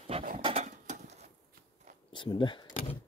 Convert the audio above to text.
بسم الله.